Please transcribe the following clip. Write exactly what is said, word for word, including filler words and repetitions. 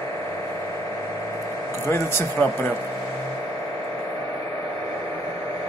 Какая-то цифра прет.